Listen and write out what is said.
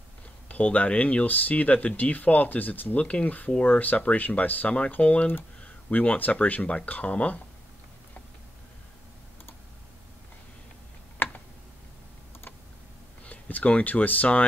Pull that in. You'll see that the default is it's looking for separation by semicolon. We want separation by comma. It's going to assign